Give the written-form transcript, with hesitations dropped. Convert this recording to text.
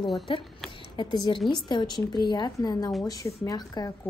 Лотер. Это зернистая, очень приятная на ощупь мягкая кожа.